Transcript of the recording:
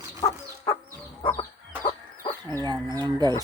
Ayan, ayan guys.